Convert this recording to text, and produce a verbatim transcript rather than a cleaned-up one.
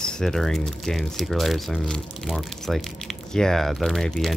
Considering getting Secret Lairs and more, 'cause like, yeah, there may be.